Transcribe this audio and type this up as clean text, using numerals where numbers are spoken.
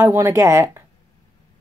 I want to get.